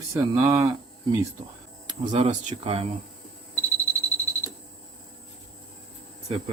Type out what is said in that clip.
На місто. Зараз чекаємо. Це.